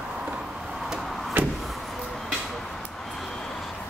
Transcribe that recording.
(no speech)